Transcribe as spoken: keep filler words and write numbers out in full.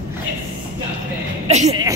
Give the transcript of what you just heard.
It's stuffing.